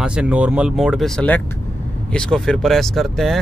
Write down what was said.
से normal mode पे select, इसको फिर प्रेस करते हैं।